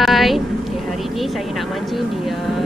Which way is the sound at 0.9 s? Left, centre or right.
Centre.